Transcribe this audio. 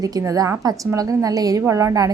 ഇരിക്കുന്നത്. ആ പച്ചമുളകിന് നല്ല എരിവുള്ളതുകൊണ്ടാണ്.